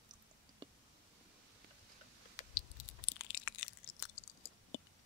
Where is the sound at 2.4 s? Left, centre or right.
Left.